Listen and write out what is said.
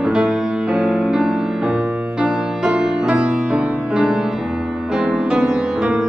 (no speech)